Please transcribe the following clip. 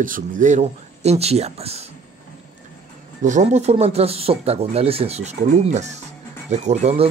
El Sumidero, en Chiapas. Los rombos forman trazos octagonales en sus columnas, recordando